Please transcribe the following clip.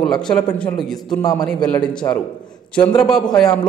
లక్షల పెన్షన్లు ఇస్తున్నామని వెల్లడించారు. చంద్రబాబు హయాంలో